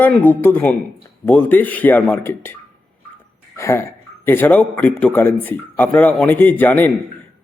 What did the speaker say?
গুপ্তধন বলতে share market, হ্যাঁ, এছাড়াও ক্রিপ্টোকারেন্সি। আপনারা অনেকেই জানেন।